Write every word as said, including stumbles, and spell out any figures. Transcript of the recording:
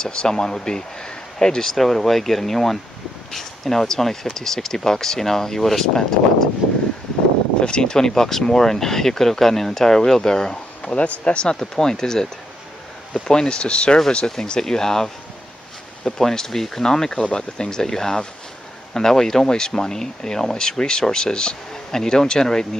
Of someone would be, hey, just throw it away, get a new one. You know, it's only fifty, sixty bucks, you know, you would have spent, what, fifteen, twenty bucks more and you could have gotten an entire wheelbarrow. Well, that's, that's not the point, is it? The point is to service the things that you have. The point is to be economical about the things that you have. And that way you don't waste money, and you don't waste resources, and you don't generate need.